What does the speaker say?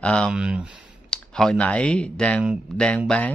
Hồi nãy đang bán.